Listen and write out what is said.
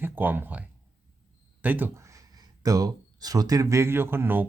কম হয়, তাই তো? তো স্রোতের বেগ যখন নৌকা